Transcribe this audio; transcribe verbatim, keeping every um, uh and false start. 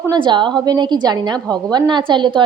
কখনো যাওয়া হবে নাকি জানি না, ভগবান না চাইলে তো।